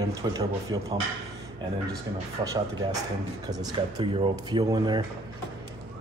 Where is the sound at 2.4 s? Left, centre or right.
Centre.